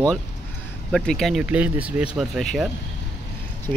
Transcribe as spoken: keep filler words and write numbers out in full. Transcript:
Wall, but we can utilize this space for fresh air. So.